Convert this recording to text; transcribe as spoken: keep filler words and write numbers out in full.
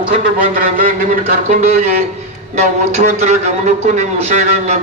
ಮುಖಂಡರು ಬಂದ್ರೆ ಅಂದ್ರೆ ನಿಮ್ಮನ್ನು ಕರ್ಕೊಂಡೋಗಿ ನಾವು ಮುಖ್ಯಮಂತ್ರಿಗಳ ಗಮನಕ್ಕೂ ನಿಮ್ಮ ವಿಷಯಗಳನ್ನ.